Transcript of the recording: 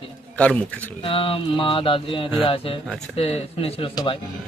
কার মুখে শুনলে? মা, দাদি, দিদা আছে। সে শুনেছিল সবাই।